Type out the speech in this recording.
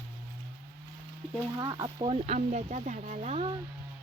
तेव्हा आपण आंब्याच्या झाडाला.